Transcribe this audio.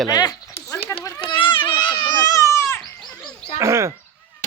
वर कर, वर कर.